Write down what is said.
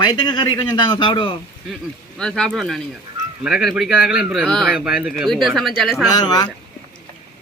பைத்தங்க கறி கொஞ்சம் தாங்க சாப்பிடுவோம். அது சாப்பிடணும் நீங்க. மரக்கறி பிடிக்காதாக்களே பயந்துக்கு. வீட்டை சமைச்சாலே சாப்பிடுவேன்.